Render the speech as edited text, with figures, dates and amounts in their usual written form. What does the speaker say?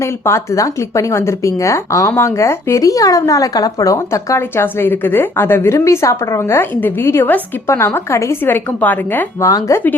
பார்த்து தான் கிளிக் பண்ணி வந்திருப்பீங்க. ஆமாங்க, பெரிய அளவுனால கலப்படம் தக்காளி சாஸ்ல இருக்குது. அதை விரும்பி சாப்பிடுறவங்க இந்த வீடியோவை ஸ்கிப் பண்ணாம கடைசி வரைக்கும் பாருங்க. வாங்க.